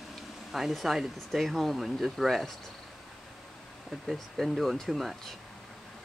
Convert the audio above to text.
I decided to stay home and just rest. I've just been doing too much.